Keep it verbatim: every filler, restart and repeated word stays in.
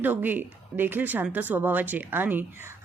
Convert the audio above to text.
दोघे देखील शांत स्वभावाचे आणि.